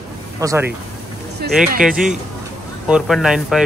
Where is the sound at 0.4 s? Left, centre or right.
Centre.